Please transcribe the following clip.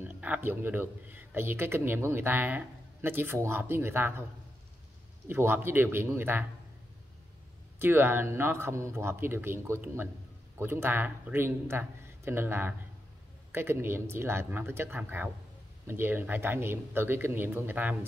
Áp dụng vô được. Tại vì cái kinh nghiệm của người ta nó chỉ phù hợp với người ta thôi, chỉ phù hợp với điều kiện của người ta, chứ nó không phù hợp với điều kiện của chúng mình, của chúng ta, riêng chúng ta. Cho nên là cái kinh nghiệm chỉ là mang tính chất tham khảo, mình về mình phải trải nghiệm từ cái kinh nghiệm của người ta, mình.